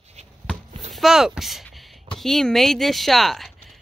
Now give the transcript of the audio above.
Folks, he made this shot.